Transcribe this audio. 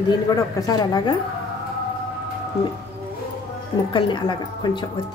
దీన్ని కూడా ఒక్కసారి అలాగా ముక్కల్ని అలాగా కొంచెం ఒత్తి.